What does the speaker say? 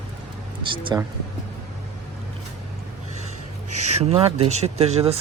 Cidden. Şunlar dehşet derecede.